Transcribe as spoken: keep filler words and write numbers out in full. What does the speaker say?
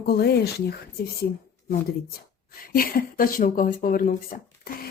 Колишніх ці всі. Ну, дивіться. Точно у когось повернувся.